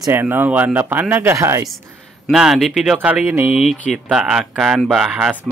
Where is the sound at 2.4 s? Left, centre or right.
Centre.